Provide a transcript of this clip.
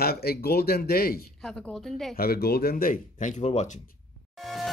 Have a golden day. Have a golden day. Have a golden day. Thank you for watching.